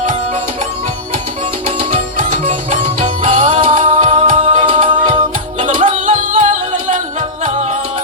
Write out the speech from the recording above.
La la la la la la la la.